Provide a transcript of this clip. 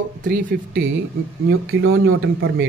350 kilonewton per meter.